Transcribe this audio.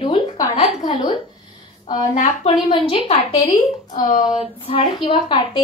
डूल कानात घालून, नागफणी म्हणजे काटेरी झाड किंवा काटे.